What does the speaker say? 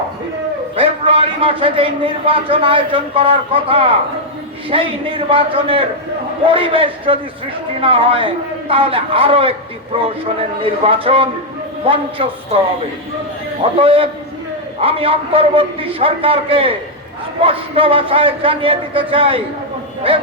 ফেব্রুয়ারি মাসে যে নির্বাচন আয়োজন করার কথা, সেই নির্বাচনের পরিবেশ যদি সৃষ্টি না হয়, তাহলে আরো একটি প্রহসনের নির্বাচন মঞ্চস্থ হবে। অতএব আমি অন্তর্বর্তী সরকারকে স্পষ্ট ভাষায় জানিয়ে দিতে চাই।